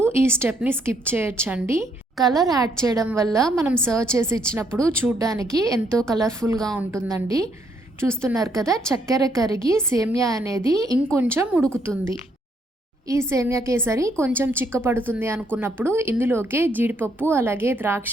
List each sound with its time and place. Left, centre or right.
0.0 s a woman's voice: centre
5.9 s a woman's voice: centre
6.9 s a woman's voice: centre
11.6 s a woman's voice: centre
13.1 s a woman's voice: centre